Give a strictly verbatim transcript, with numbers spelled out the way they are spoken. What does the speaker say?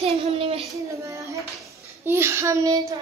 हमने मैसेज लगाया है। ये हमने।